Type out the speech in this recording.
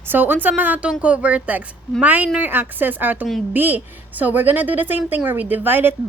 So, unsa man atong covertex? Minor axis atong B. So, we're gonna do the same thing where we divide it.